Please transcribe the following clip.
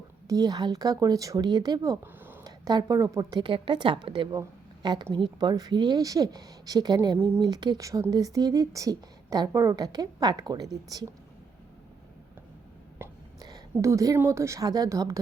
দিয়ে হালকা করে ছড়িয়ে দেব। তারপর ওপর থেকে একটা চাপা দেব। 1 মিনিট পর ফিরে এসে সেখানে আমি মিল্ক কেক সন্দেশ দিয়ে দিচ্ছি। তারপর ওটাকে পাট করে দিচ্ছি। দুধের মতো সাদা ধবধবে।